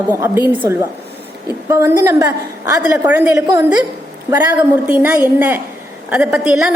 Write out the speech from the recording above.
அப்படின்னு சொல்லுவாள். இப்போ வந்து நம்ம ஆற்றுல குழந்தைகளுக்கும் வந்து வராகமூர்த்தினா என்ன, அதை பற்றியெல்லாம்.